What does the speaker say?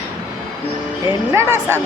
என்னடா சாமி?